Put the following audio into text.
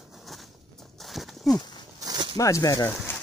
Much better.